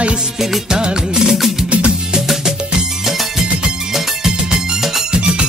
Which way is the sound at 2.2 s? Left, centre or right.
Centre.